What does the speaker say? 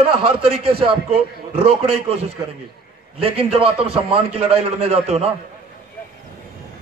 ना हर तरीके से आपको रोकने की कोशिश करेंगे, लेकिन जब आत्मसम्मान की लड़ाई लड़ने जाते हो ना।